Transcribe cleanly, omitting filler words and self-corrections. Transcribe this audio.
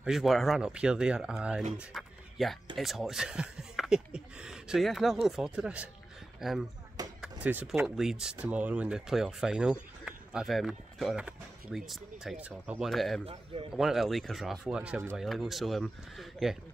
I ran up here there and yeah, it's hot. So yeah, no, looking forward to this. To support Leeds tomorrow in the playoff final, I've put on a Leeds type top. I won it at a Lakers raffle actually a wee while ago, so yeah.